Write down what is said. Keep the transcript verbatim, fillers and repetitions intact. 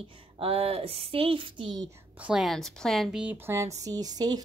uh, safety plans, plan B, plan C, safety.